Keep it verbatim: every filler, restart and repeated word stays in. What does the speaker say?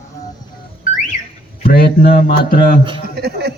प्रयत्न मात्र.